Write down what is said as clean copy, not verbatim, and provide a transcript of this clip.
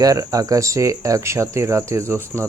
আকাশে একসাথে রাতে জ্যোৎস্না।